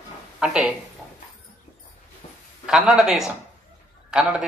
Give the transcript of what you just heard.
అంటే కన్నడ దేశం. కన్నడ.